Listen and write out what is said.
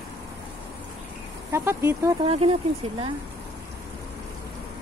Dapat dito, tawagin natin sila.